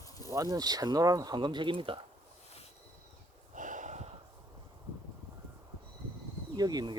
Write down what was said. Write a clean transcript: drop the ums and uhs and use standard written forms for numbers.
완전 샛노란 황금색입니다. 여기 있는 게.